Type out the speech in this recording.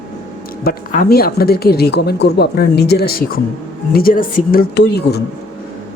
But আমি আপনাদেরকে recommend করব, আপনারা নিজেরা শিখুন, নিজেরা সিগন্যাল তৈরি করুন।